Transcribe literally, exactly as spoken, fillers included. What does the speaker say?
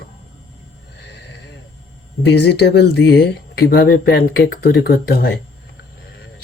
Vegetable দিয়ে কিভাবে pancake তৈরি করতে হয়।